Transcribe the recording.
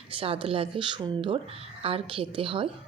স্বাদ লাগে সুন্দর আর খেতে হয়।